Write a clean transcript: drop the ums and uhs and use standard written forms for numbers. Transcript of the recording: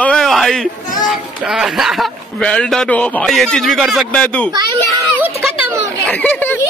अबे भाई well done हो भाई, ये चीज भी कर सकता है तू। भाई मेरा मूड खत्म हो गया।